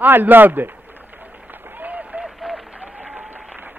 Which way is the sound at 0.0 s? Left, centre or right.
Right.